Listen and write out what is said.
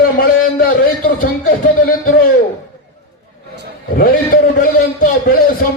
ಮಳೆಯಿಂದ ರೈತರು ಸಂಕಷ್ಟದಲ್ಲಿದ್ದರು. ರೈತರು ಬೆಳೆದಂತ ಬೆಳೆ.